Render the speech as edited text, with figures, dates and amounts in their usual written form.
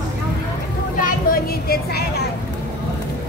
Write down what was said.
Thu cho anh 10.000 tiền xe này.